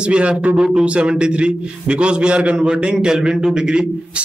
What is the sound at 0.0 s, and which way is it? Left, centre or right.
A man's voice, centre.